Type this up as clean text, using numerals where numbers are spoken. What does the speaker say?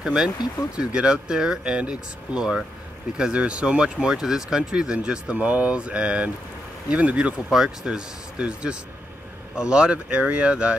Recommend people to get out there and explore, because there is so much more to this country than just the malls and even the beautiful parks. There's just a lot of area that